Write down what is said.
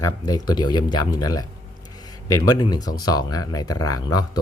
ครับเลขตัวเดียวย้ำๆอยู่นั่นแหละ เด่นเบิ้ล1122ฮะในตารางเนาะตัว